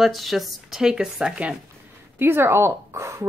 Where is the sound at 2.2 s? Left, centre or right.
Right.